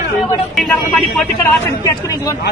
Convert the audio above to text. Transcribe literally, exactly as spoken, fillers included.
మళ్ళీ పోటీ ఇక్కడ ఆశ తెచ్చుకుని.